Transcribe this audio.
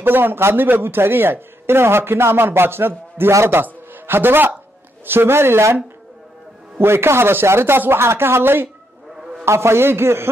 Badan oon qaadnay baa buu taagan yahay inaanu hakino amaan baajino diyaaraddaas. Haddaba Somaliland way ka hadashay arrintaas, waxaana ka hadlay afhayeenkii.